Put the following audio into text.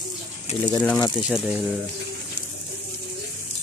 Diligan lang natin siya dahil.